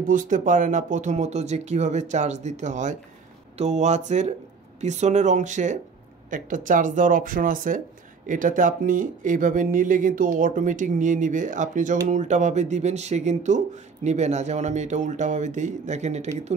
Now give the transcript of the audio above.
বুঝতে পারে না প্রথমত যে কিভাবে চার্জ দিতে হয়। তো ওয়াচের পিছনের অংশে একটা চার্জ দেওয়ার অপশন আছে, এটাতে আপনি এইভাবে নিলে কিন্তু অটোমেটিক নিয়ে নিবে। আপনি যখন উল্টাভাবে দিবেন সে কিন্তু নিবে না। যেমন আমি এটা উল্টাভাবে দিই, দেখেন এটা কিন্তু।